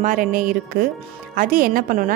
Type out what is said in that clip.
mRNA இருக்குது. அது என்ன பண்ணுன்னா